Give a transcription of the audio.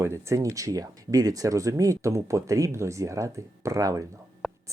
Це нічия. Білі це розуміють, тому потрібно зіграти правильно.